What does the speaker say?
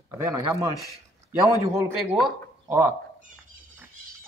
Tá vendo? Já mancha. E aonde o rolo pegou, ó.